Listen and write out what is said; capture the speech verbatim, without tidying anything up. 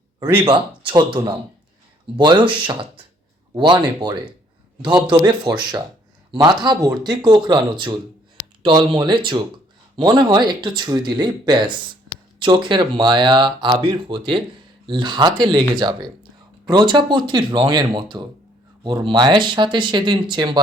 রিবা ছদ্মনাম, বয়স সাত, ওয়ানে পড়ে, ধবধবে ফর্সা, মাথা ভর্তি কোকড়ানো চুল, টলমলে চোখ, মনে হয় একটু ছুঁই দিলেই ব্যাস চোখের মায়া আবির হতে হাতে লেগে যাবে, প্রজাপতির রঙের মতো। ওর মায়ের সাথে সেদিন চেম্বার।